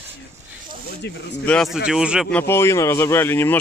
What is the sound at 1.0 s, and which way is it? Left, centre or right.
Speech, left.